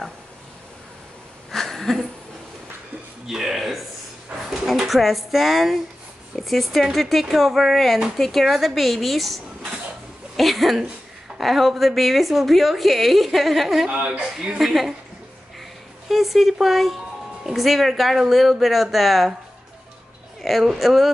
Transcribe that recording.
Yes. And Preston, it's his turn to take over and take care of the babies. And I hope the babies will be okay. Excuse me? Hey, sweetie pie. Xavier got a little bit of the, a little